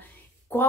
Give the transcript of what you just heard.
Qual